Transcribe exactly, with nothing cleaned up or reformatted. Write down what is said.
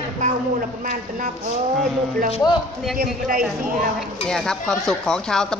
เป้ามูละประมาณตะนอบเอ้ยลุกลงเก็บได้ซีแล้ว เนี่ยครับความสุขของชาวตำ